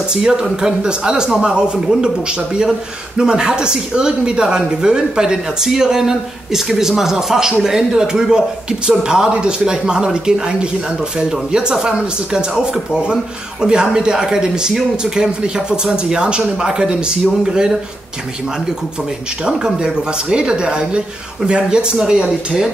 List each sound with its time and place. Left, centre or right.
0.1 s speech: centre
19.4 s speech: centre